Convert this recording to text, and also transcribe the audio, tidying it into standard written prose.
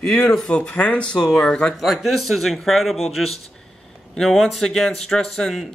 Beautiful pencil work. Like this is incredible. Just, you know, once again, stressing